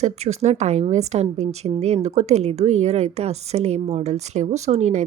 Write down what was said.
సేపు చూసినా time waste అనిపించింది. ఎందుకో తెలీదు. ఈ ఇయర్ అయితే అస్సలు ఏం మోడల్స్ లేవు. సో నేనైతే.